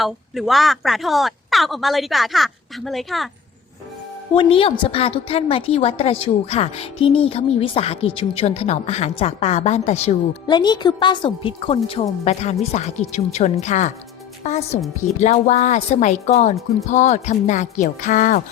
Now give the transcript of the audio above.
หรือว่าปลาทอดตามออกมาเลยดีกว่าค่ะ ตามมาเลยค่ะ วันนี้อ๋อมจะพาทุกท่านมาที่วัดตระชูค่ะ ที่นี่เขามีวิสาหกิจชุมชนถนอมอาหารจากปลาบ้านตะชู และนี่คือป้าสมพิษคนชม ประธานวิสาหกิจชุมชนค่ะ ป้าสมพิษเล่าว่าสมัยก่อนคุณพ่อทำนาเกี่ยวข้าว